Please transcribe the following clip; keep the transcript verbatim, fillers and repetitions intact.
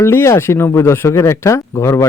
আশি নব্বই দশকের একটা ঘর বাড়ি।